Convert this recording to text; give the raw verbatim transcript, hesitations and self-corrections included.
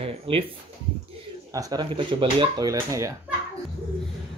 Lift. Nah, sekarang kita coba lihat toiletnya ya.